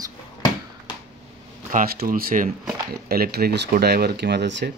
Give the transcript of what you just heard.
Fast tool से, electric screw driver की मदद से।